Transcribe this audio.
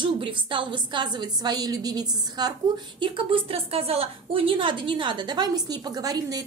Зубрев стал высказывать своей любимице Сахарку, Ирка быстро сказала: ой, не надо, не надо, давай мы с ней поговорим на